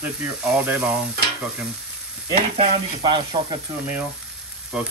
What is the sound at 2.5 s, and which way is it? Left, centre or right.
Speech, right.